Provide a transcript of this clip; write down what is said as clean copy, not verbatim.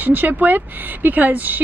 Relationship with, because she